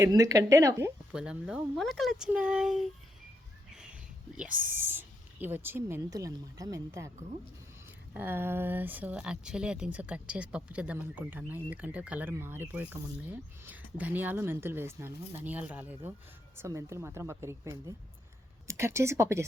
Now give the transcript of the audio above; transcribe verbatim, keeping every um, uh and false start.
ఎందుకంటే నా పొలంలో మొలకలు వచ్చినాయి. ఎస్, ఇవి వచ్చి మెంతులు అనమాట, మెంతాకు. So actually I think so cut చేసి పప్పు చేద్దాం అనుకుంటున్నా, ఎందుకంటే కలర్ మారిపోయక ముందే. ధనియాలు మెంతులు వేసినాను, ధనియాలు రాలేదు. సో మెంతులు మాత్రం బాగా పెరిగిపోయింది. కట్ చేసి పప్పు చేస్తాను.